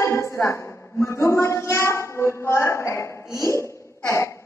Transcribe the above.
दूसरा है, मधुमक्खियां फूल पर बैठती है।